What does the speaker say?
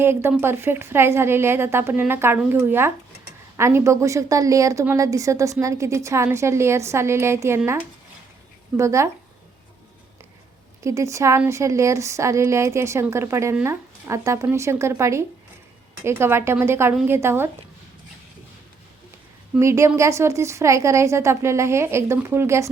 एकदम perfect fry झालेले आहेत. आता आपण यांना काढून घेऊया आणि बघू शकता, लेअर तुम्हाला दिसत असणार, किती छान अशा लेयर्स आलेल्या आहेत यांना. बघा, किती छान अशा लेयर्स आलेल्या आहेत या शंकरपाळ्यांना. आता आपण ही शंकरपाळी एका वाट्यामध्ये काढून घेत आहोत. मीडियम गॅसवरतीच फ्राय करायचं आहेत आपल्याला हे, एकदम फुल गॅस.